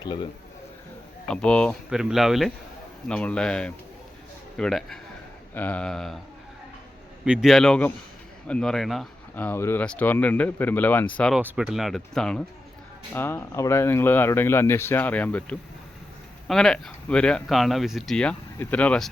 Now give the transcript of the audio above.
ഉള്ളത്. അപ്പോൾ പെരുമ്പിലാവിൽ നമ്മളുടെ ഇവിടെ വിദ്യാലോകം എന്ന് പറയുന്ന ഒരു റെസ്റ്റോറന്റ് ഉണ്ട്. പെരുമ്പിലാവ് അൻസാർ ഹോസ്പിറ്റലിന് അടുത്താണ്. അവിടെ നിങ്ങൾ ആരോടെങ്കിലും അന്വേഷിച്ചാൽ അറിയാൻ പറ്റും. അങ്ങനെ വരിക, കാണുക, വിസിറ്റ് ചെയ്യുക. ഇത്തരം.